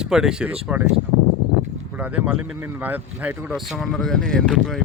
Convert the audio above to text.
పడేసారు. తీసి పడేసినాం. ఇప్పుడు అదే మళ్ళీ మీరు నిన్న నైట్ కూడా వస్తామన్నారు కానీ ఎందుకు?